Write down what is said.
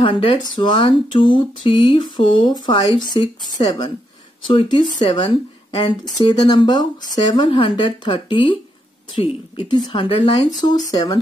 Hundreds 1, 2, 3, 4, 5, 6, 7. So it is 7, and say the number 733. It is 100 lines, so 7.